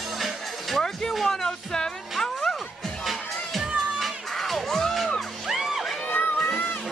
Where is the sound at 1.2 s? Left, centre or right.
Centre.